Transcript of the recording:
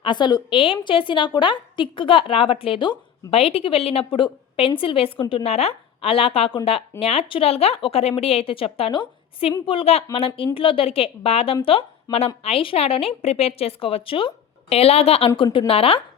అసలు ఏం చేసినా కూడా థిక్గా రావట్లేదు. బయటికి వెళ్ళినప్పుడు పెన్సిల్ వేసుకుంటున్నారా? అలా కాకుండా న్యాచురల్గా ఒక రెమెడీ అయితే చెప్తాను. సింపుల్గా మనం ఇంట్లో దొరికే బాదంతో మనం ఐ షాడోని ప్రిపేర్ చేసుకోవచ్చు. ఎలాగా అనుకుంటున్నారా?